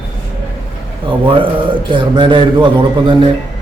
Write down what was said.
ചെയർമാനായിരുന്നു. അതോടൊപ്പം തന്നെ.